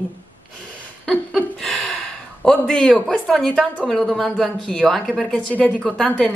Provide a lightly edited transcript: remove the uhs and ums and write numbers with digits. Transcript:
Oddio, questo ogni tanto me lo domando anch'io, anche perché ci dedico tanta